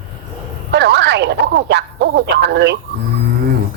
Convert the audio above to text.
เพิ่นเอามาให้น่ะบ่ฮู้จัก บ่ฮู้จักกันเลย อืม